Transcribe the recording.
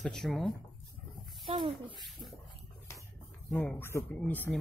Почему? Там Ну, чтобы не снимать.